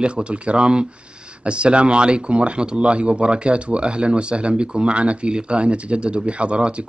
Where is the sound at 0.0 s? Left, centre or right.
Right.